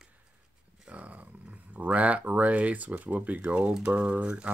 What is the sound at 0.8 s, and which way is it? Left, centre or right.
Speech, right.